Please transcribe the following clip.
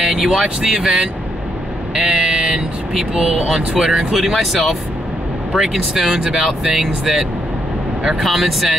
And you watch the event, and people on Twitter, including myself, breaking stones about things that are common sense.